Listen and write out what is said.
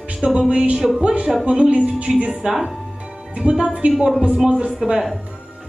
Чтобы вы еще больше окунулись в чудеса, депутатский корпус Мозырского.